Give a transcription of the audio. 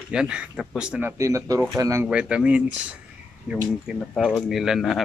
Yan, tapos na natin naturukan ng vitamins. Yung tinatawag nila na